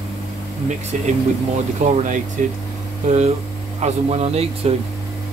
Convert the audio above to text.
Mix it in with my dechlorinated as and when I need to.